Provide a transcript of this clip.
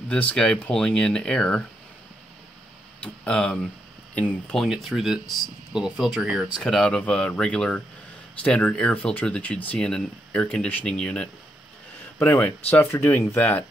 This guy pulling in air and pulling it through this little filter here. It's cut out of a regular standard air filter that you'd see in an air conditioning unit. But anyway, so after doing that,